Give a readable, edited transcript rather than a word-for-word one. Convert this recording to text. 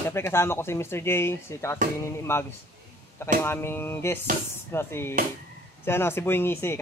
Siyempre kasama ko si Mr. J, tsaka si Nini Mags, tsaka yung aming guest na si Boy Ngisi.